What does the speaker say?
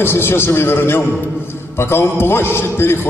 Сейчас его вернем, пока он площадь переходит.